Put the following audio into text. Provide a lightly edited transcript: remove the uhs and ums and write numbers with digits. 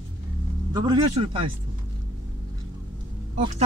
Dobry wieczór Państwu.